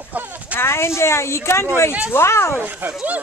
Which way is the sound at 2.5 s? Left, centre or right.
Right.